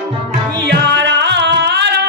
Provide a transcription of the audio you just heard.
यारा।